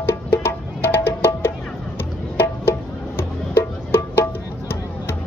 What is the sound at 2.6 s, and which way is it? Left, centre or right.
Music, left.